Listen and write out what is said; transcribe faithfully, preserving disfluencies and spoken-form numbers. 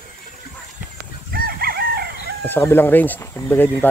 Sa kabilang range, nagbigay din tayo.